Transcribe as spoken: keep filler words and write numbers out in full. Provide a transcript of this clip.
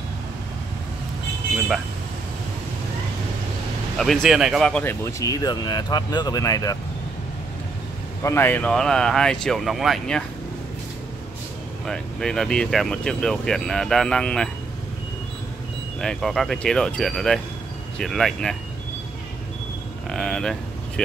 Nguyên bản. Ở bên ria này các bác có thể bố trí đường thoát nước ở bên này được. Con này nó là hai chiều nóng lạnh nhá. Đấy, đây là đi kèm một chiếc điều khiển đa năng này. Đây có các cái chế độ chuyển ở đây, chuyển lạnh này. À, đây.